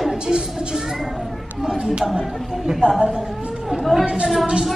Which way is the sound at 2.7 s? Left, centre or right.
Right.